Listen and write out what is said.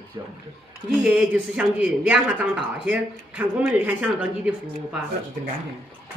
你爷爷就是想你脸上长大些，看我们那天想到你的福吧。是真干净。